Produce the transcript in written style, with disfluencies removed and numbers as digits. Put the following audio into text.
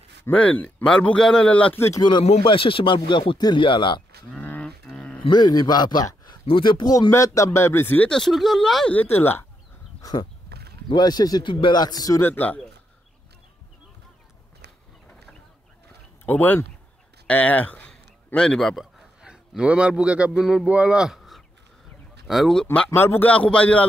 Men, Malpougra nan lè la, tout ekip yo nan, mwen pral chèche Malpougra kote li a la. Men ni papa, nou te pwomèt n ap bay plezi. Rete sou la, rete la. Nou al chèche tout bèl atis yo nèt la. Konprann? Men ni papa. Nou wè Malpougra k ap vin lòt bò a la. Malpougra akonpanye la.